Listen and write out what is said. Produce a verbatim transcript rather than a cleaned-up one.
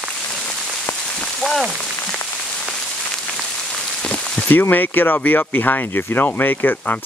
Whoa. If you make it, I'll be up behind you. If you don't make it, I'm